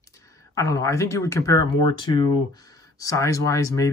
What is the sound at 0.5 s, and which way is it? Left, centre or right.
Speech, centre.